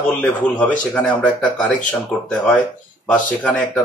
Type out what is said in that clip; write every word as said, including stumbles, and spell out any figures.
বললে ভুল হবে, সেখানে আমরা একটা কারেকশন করতে হয় বা সেখানে একটা।